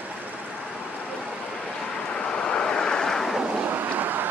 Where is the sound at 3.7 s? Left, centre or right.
Right.